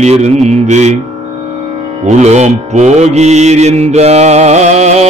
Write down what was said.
இருந்து உளோம் போகீர் என்றார்.